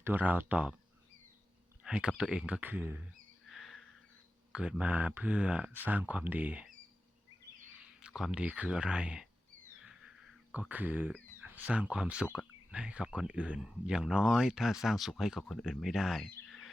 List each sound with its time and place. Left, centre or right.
0.0 s speech: centre
1.8 s speech: centre
8.0 s speech: centre
10.5 s speech: centre